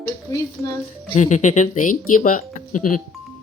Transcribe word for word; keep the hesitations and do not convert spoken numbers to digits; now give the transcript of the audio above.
Merry Christmas! Thank you po.